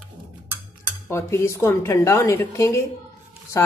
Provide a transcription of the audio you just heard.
और फिर इसको हम ठंडा होने रखेंगे।